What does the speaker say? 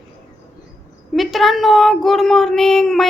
मित्रांनो, good morning.